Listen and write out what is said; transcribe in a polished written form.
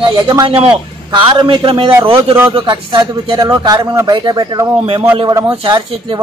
యాజమాన్యము కార్మికుల మీద రోజు రోజు కక్ష సాధింపు చర్యలు, కార్మికులను బయట పెట్టడము, మెమోలు ఇవ్వడము, ఛార్జ్ షీట్లు ఇవ్వడం.